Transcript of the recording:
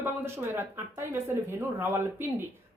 বাংলাদেশ সময় রাত 8টায়। ম্যাচের ভেন্যু রাওয়ালপিন্ডি।